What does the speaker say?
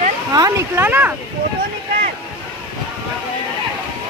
हाँ निकला ना। फोटो निकाल।